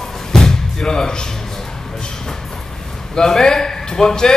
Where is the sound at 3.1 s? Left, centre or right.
Centre.